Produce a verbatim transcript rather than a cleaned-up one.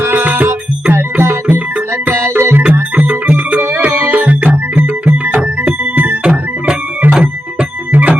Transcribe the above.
கைதானி உலகையை.